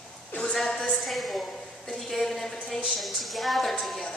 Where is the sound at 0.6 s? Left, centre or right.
Centre.